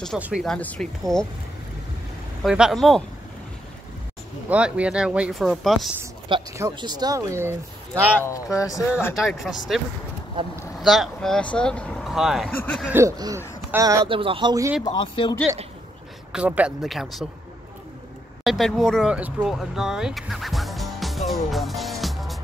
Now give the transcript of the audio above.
It's not Sweetland, it's Sweet Paul. I'll be back with more. Right, we are now waiting for a bus back to Colchester with that person. I don't trust him. And that person. Hi. There was a hole here, but I filled it because I'm better than the council. Ben Warner has brought a knife. Not a real one.